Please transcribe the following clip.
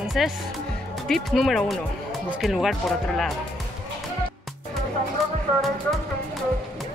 Entonces, tip número 1, busquen lugar por otro lado.